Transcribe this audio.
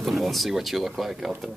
We'll see what you look like out there.